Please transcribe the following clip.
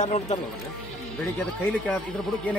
ನೋಡ್ತಾರೆ. ಬೆಳಿಗ್ಗೆ ಅದು ಕೈಲಿ ಇದ್ರ ಬುಡಕ್ಕೆ.